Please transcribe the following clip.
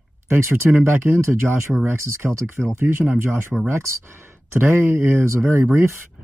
Thanks for tuning back in to Joshua Rex's Celtic Fiddle Fusion. I'm Joshua Rex. Today is a very brief